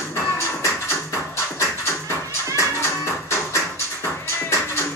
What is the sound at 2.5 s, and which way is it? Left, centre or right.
Music, left.